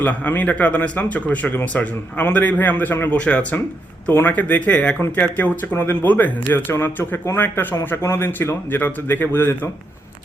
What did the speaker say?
আমি ডাক্তার আদনান ইসলাম, চক্ষু বিশেষজ্ঞ এবং সার্জন। আমাদের এই ভাই আমাদের সামনে বসে আছেন। তো ওনাকে দেখে এখন কি আর কেউ হচ্ছে কোনোদিন বলবে যে হচ্ছে ওনার চোখে কোনো একটা সমস্যা কোনোদিন ছিল যেটা হচ্ছে দেখে বোঝা যেত?